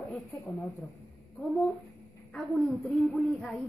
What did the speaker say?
Este con otro. ¿Cómo hago un intríngulis ahí?